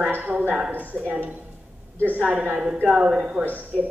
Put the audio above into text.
Last holdout and decided I would go, and of course it